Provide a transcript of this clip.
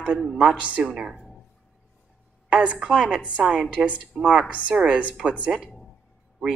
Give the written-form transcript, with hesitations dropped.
Much sooner. As climate scientist Mark Serreze puts it,